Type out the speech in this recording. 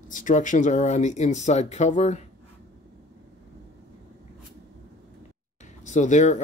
Instructions are on the inside cover. So there